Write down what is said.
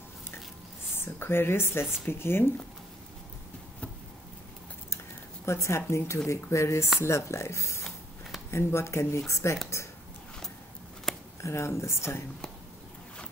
So Aquarius, let's begin. What's happening to the Aquarius love life and what can we expect around this time?